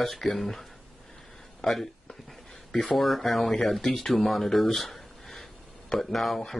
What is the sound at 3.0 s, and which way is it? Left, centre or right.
Speech, centre.